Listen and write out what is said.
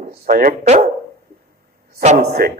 संयुक्त समसेक।